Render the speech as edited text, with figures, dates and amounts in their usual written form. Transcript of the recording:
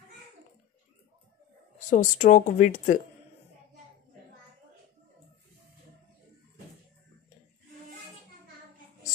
So stroke width.